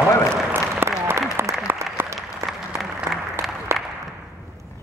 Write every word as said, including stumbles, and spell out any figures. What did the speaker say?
Women.